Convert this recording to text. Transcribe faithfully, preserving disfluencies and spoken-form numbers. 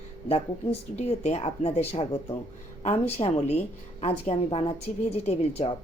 The cooking স্টুডিওতে আপনাদের স্বাগত। আমি শ্যামলী। আজকে আমি বানাচ্ছি ভেজিটেবিল চপ।